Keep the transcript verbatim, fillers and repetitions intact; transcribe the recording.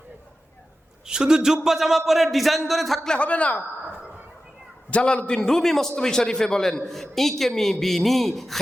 শুধু জুব্বা জামা পরে ডিজাইন ধরে থাকলে হবে না। জালালউদ্দিন রুমি মসনবী শরীফে বলেন, ইকেমি বিনি।